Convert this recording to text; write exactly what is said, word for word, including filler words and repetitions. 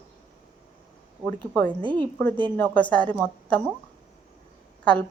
ఉడికిపోయింది. ఇప్పుడు దీన్ని ఒకసారి మొత్తము కలుపు.